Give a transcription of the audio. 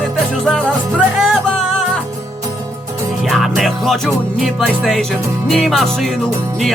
Те, що зараз треба. Я не хочу ні PlayStation, ні машину, ні.